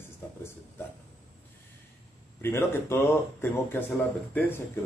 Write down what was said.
Se está presentando. Primero que todo, tengo que hacer la advertencia que